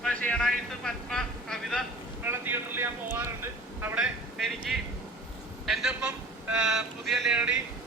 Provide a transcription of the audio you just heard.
ഷേണായിസ്, പത്മ, കവിത ഉള്ള തിയേറ്ററിൽ ഞാൻ പോകാറുണ്ട്. അവിടെ എനിക്ക് എന്റെ ഒപ്പം പുതിയ ലേഡി.